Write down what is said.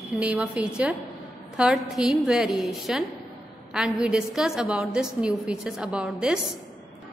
Name a feature. Third, theme variation. And we discuss about this new features about this.